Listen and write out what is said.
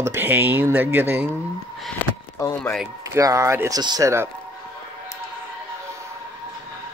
The pain they're giving. Oh my god, it's a setup.